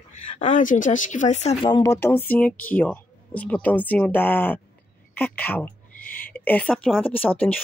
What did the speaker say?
Ah, gente, acho que vai salvar um botãozinho aqui, ó. Os botãozinhos da cacau. Essa planta, pessoal, tem.